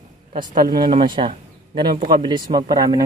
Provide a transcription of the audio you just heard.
Tapos talon na naman siya. Ganun po kabilis magparami ng